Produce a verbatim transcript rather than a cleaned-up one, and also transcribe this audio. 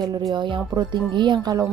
Lur yo, yang perut tinggi yang kalau.